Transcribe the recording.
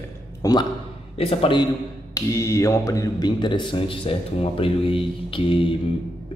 Vamos lá. Esse aparelho que é um aparelho bem interessante, certo? Um aparelho aí que